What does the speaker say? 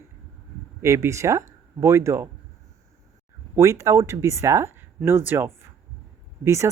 এই ভিসা বৈধ। Without visa no job. Visa.